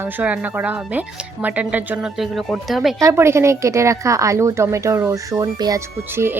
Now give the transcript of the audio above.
মাংস রান্না করা হবে, মাটনটার জন্য তো এগুলো করতে হবে। তারপর এখানে কেটে রাখা আলু, টমেটো, রসুন, পেঁয়াজ কুচি।